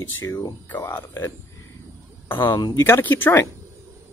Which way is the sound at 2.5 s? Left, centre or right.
Left.